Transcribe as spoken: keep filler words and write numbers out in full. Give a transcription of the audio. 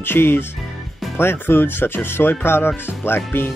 Cheese, plant foods such as soy products, black beans,